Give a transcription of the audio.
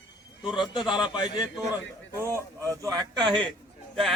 तो रद्द झाला पाहिजे. तो जो ॲक्ट आहे त्या.